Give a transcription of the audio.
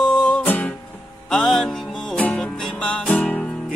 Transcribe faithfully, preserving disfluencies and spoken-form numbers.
Ánimo, no temas.